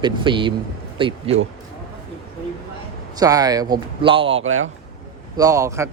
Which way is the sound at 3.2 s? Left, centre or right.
Centre.